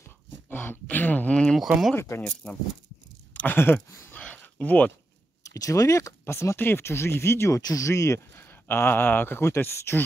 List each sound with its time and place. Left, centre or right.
0.5 s speech: left
2.0 s speech: left
4.1 s a sound: centre
5.4 s speech: left
8.5 s speech: left